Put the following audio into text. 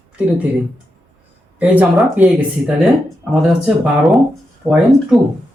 33। এই যে আমরা পেয়ে গেছি। তাহলে আমাদের হচ্ছে 12.2।